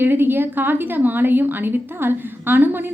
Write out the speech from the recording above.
எழுதிய காகித மாலையும் அணிவித்தால் அனுமனின்.